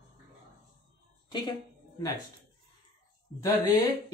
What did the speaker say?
ठीक है, next, the ray